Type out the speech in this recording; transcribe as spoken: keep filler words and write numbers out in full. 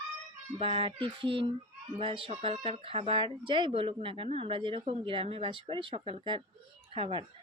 বা টিফিন বা সকালকার খাবার, যাই বলুক না কেন, আমরা যেরকম গ্রামে বাস করি সকালকার খাবার।